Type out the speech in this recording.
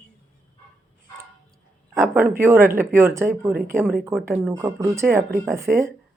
આ પણ પ્યોર એટલે પ્યોર જયપુરી કેમરી કોટનનું કપડું છે આપણી પાસે.